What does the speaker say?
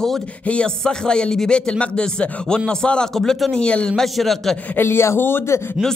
هي الصخرة يلي ببيت المقدس، والنصارى قبلتهم هي المشرق. اليهود.